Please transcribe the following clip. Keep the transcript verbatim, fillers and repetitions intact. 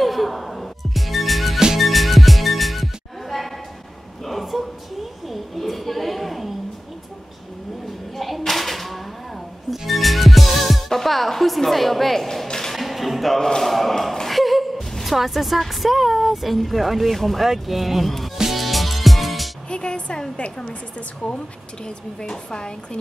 It's okay. It's fine. It's okay. You're at my house. Papa, who's inside your bag? It was a success and we're on the way home again. Hey guys, I'm back from my sister's home. Today has been very fun cleaning.